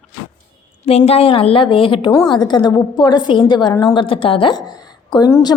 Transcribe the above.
வெங்காயம் நல்லா வேகட்டும். அதுக்கு அந்த உப்போடு சேர்ந்து வரணுங்கிறதுக்காக கொஞ்சம்.